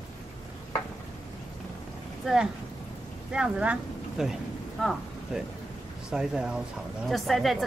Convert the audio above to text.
这样子吗？对。哦。对，塞在凹槽，然后就塞在这。